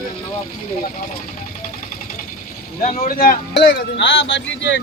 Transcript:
नवाब की नहीं.